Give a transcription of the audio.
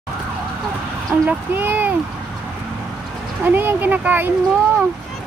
Ang laki. Ano yung kinakain mo?